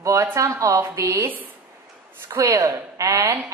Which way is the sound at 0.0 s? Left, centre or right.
Right.